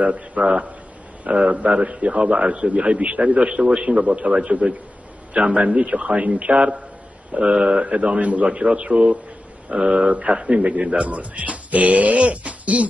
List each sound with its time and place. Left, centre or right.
0.0 s speech: right
1.7 s a man's voice: right
7.5 s a man's voice: centre
7.8 s speech: right
10.3 s a man's voice: right
10.6 s speech: right